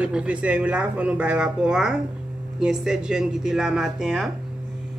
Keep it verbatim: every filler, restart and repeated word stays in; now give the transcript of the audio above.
Pwofesè yo la, fò nou bay rapò a. Gen sèt jèn ki te la maten an.